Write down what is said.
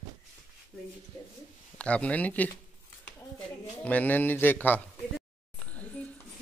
आपने नहीं की? मैंने नहीं देखा।